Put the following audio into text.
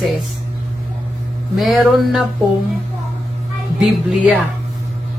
Meron na pong Biblia.